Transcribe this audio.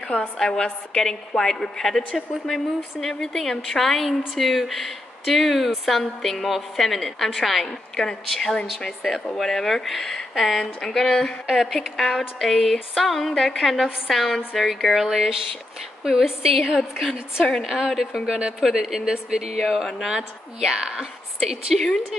Because I was getting quite repetitive with my moves and everything, I'm trying to do something more feminine. I'm trying, gonna challenge myself or whatever, and I'm gonna pick out a song that kind of sounds very girlish. We will see how it's gonna turn out, if I'm gonna put it in this video or not. Yeah, stay tuned.